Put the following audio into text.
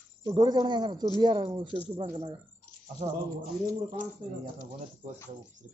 तो डोरे चढ़ गया तो लिया रहा सुब्रान करना।